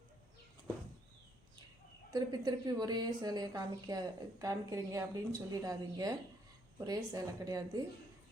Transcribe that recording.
திருப்பி திருப்பி ஒரே சேலையை காமிக்கிறீங்க அப்படின்னு சொல்லிடாதீங்க. ஒரே சேலை கிடையாது.